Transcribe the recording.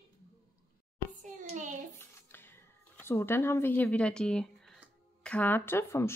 So, dann haben wir hier wieder die Karte vom